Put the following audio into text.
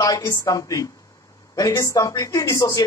Is complete. When it is completely dissociated.